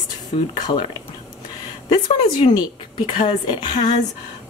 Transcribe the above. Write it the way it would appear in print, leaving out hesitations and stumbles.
Food coloring. This one is unique because it has